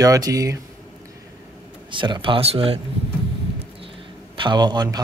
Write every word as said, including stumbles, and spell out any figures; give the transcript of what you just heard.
Security, set up password, power on,